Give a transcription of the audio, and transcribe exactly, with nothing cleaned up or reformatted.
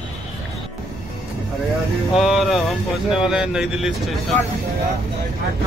और हम पहुंचने वाले हैं नई दिल्ली स्टेशन।